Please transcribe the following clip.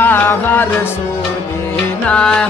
رسولنا۔